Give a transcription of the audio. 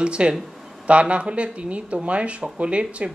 বলছেন, তা না হলে তিনি তোমায় সকলের চেয়ে।